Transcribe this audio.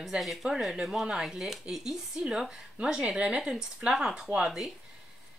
Vous n'avez pas le mot en anglais. Et ici, là, moi, je viendrais mettre une petite fleur en 3D.